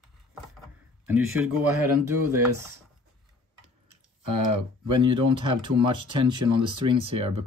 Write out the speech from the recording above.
And you should go ahead and do this when you don't have too much tension on the strings here,